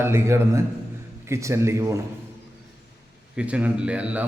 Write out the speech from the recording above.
ഹാളിലേക്ക് കിടന്ന് കിച്ചണിലേക്ക് പോകണം. കിച്ചൺ കണ്ടില്ലേ, എല്ലാ